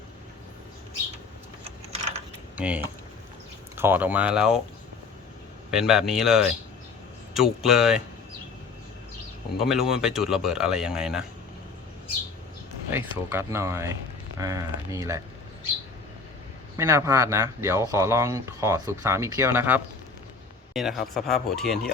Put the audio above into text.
นี่ ถอดออกมาแล้ว เป็นแบบนี้เลย จุกเลย ผมก็ไม่รู้มันไปจุดระเบิดอะไรยังไงนะ เฮ้ยโฟกัสหน่อย นี่แหละ ไม่น่าพลาดนะ เดี๋ยวขอลองถอดสูบ3อีกเที่ยวนะครับ นี่นะครับ สภาพหัวเทียนที่